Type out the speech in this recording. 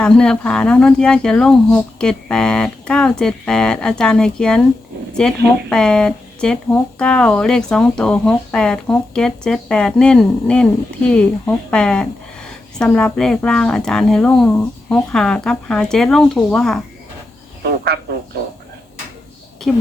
ามเนื้อผาเนาะนนทิยาเขียนลง678 978อาจารย์ให้เขียน768 769เลขสองตัว68 67 78เน้นเน้นที่68สำหรับเลขล่างอาจารย์ให้ลง65กับ57ลงถูกวะค่ะ ถูกครับถูกถูก คลิป